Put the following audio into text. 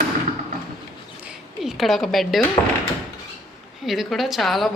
ఇక్కడ ఒక బెడ్, ఇది కూడా చాలా.